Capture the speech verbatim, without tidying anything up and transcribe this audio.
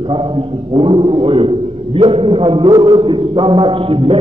Praktiske strålefurie virkelig har nået et så maksimalt.